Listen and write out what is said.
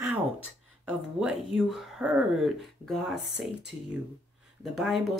out of what you heard God say to you. The Bible